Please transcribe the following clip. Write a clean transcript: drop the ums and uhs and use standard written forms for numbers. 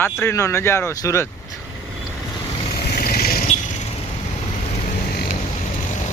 રાત્રિનો નજારો સુરત.